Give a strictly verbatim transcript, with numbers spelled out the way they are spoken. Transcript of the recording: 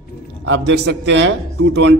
आप देख सकते हैं टू ट्वेंटी।